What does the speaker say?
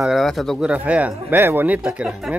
A grabar esta güira fea. Ve, bonita que era.